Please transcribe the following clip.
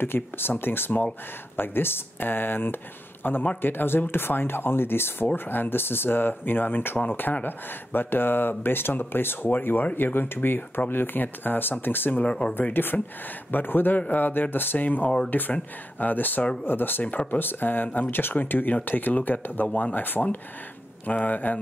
To keep something small like this. And on the market, I was able to find only these four, and this is, you know, I'm in Toronto, Canada, but based on the place where you are, you're going to be probably looking at something similar or very different. But whether they're the same or different, they serve the same purpose. And I'm just going to, you know, take a look at the one I found, and